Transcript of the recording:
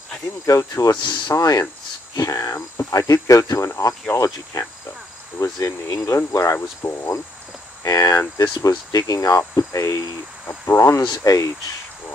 I didn't go to a science camp. I did go to an archaeology camp, though. It was in England, where I was born, and this was digging up a Bronze Age.